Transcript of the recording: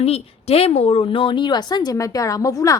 にでも တို့ のに တို့ကဆန့်ကျင်ဘက်ပြတာမဟုတ်ဘူးလား။